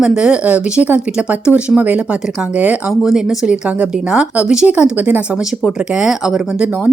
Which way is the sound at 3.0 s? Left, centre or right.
Centre.